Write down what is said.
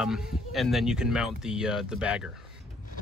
And then you can mount the bagger.